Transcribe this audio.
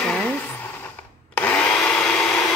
Guys.